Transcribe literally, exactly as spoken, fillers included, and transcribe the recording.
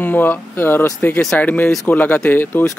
रास्ते के साइड में इसको लगाते हैं तो इसका।